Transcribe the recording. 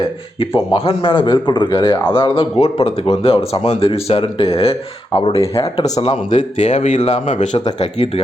இப்போ மகன் மேலே வெறுப்பில் இருக்காரு, அதால தான் கோட் படத்துக்கு வந்து அவர் சம்மதம் தெரிவிச்சாருன்ட்டு அவருடைய ஹேட்டர்ஸ் எல்லாம் வந்து தேவையில்லாமல் விஷத்தை கக்கிட்டு இருக்காங்க.